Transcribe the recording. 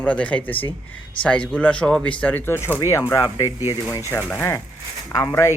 আমরা দেখাইতেছি সাইজগুলো সহ বিস্তারিত ছবি আমরা আপডেট দিয়ে দিব ইনশাআল্লাহ। হ্যাঁ, আমরা।